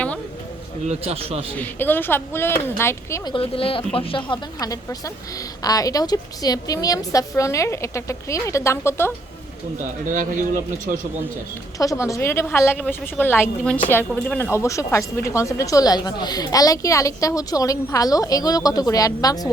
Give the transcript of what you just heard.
কেমন? এগুলো 480। এগুলো সবগুলোই নাইট ক্রিম, এগুলো দিলে ফর্সা হবেন 100%। আর এটা হচ্ছে প্রিমিয়াম স্যাফরনের একটা ক্রিম, এটার দাম কত? কোনটা? এটা রাখা যেগুলো আপনার 650। 650। ভিডিওটি ভালো লাগলে বেশি বেশি করে লাইক দিবেন, শেয়ার করে দিবেন, আর অবশ্যই ফার্স্ট বিউটি কনসেপ্টে চলে আসবেন। এলাকির আরেকটা হচ্ছে অনেক ভালো। এগুলো কত করে? অ্যাডভান্স।